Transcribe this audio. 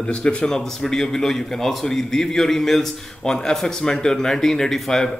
Description of this video below. You can also leave your emails on fxmentor1985